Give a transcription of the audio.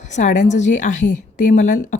साड्यांचं जे आहे ते मला.